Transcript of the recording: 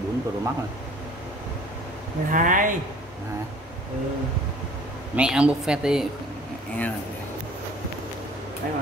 14 Pro Max này. 12. À. Ừ. Mẹ ăn buffet đi.